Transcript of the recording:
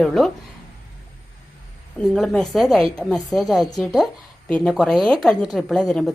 ഉള്ളൂ. നിങ്ങൾ മെസ്സേജ് അയച്ചിട്ട് പിന്നെ കുറേ കഴിഞ്ഞിട്ട് റിപ്ലൈ തരുമ്പോൾ.